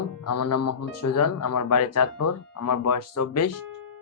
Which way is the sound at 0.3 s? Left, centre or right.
Left.